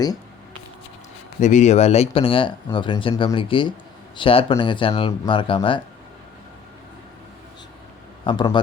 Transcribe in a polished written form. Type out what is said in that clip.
இந்த வீடியோவை லைக் பண்ணுங்கள், உங்கள் ஃப்ரெண்ட்ஸ் அண்ட் ஃபேமிலிக்கு ஷேர் பண்ணுங்கள் சேனல் மறக்காமல். அப்புறம்.